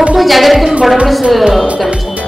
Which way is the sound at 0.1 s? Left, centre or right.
Centre.